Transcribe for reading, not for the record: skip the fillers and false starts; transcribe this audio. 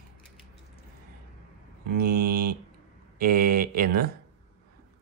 2an。